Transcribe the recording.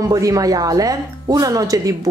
Di maiale, una noce di